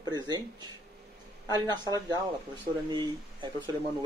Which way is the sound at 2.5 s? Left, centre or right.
Centre.